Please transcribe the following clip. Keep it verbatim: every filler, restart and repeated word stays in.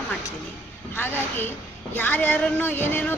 ಮಾಡ್ತೀನಿ. ಹಾಗಾಗಿ ಯಾರ್ಯಾರನ್ನೋ ಏನೇನೋ.